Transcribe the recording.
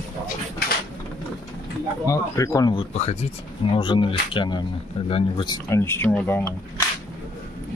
Ну, прикольно будет походить, но уже налегке, наверное, когда-нибудь, а не с чемоданом.